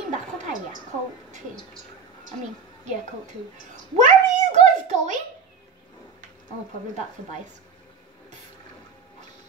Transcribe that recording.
Back up here, Colt 2. I mean, yeah, Colt 2. Where are you guys going? Oh, probably back to base.